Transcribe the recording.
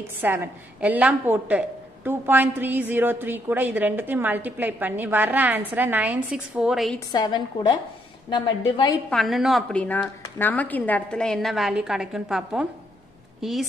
7 எல்லாம் போட்டு 2.303 கூட இது ரெண்டுத்தையும் மல்டிப்ளை பண்ணி வர்ற ஆன்சரை 96487 கூட நம்ம டிவைட் பண்ணணும் அப்படின்னா நமக்கு இந்த இடத்துல என்ன வேல்யூ கிடைக்கும்னு பார்ப்போம். இ.